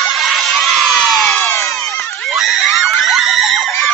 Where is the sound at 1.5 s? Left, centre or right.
Left.